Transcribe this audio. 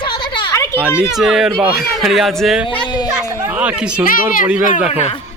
আর নিচে ওর বাবা দাঁড়িয়ে আছে। কি সুন্দর পরিবেশ দেখো।